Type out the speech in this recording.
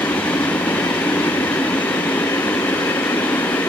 (no speech)